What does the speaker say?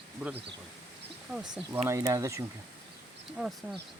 Burada kapalı. Olsun. Vana ileride çünkü. Olsun olsun.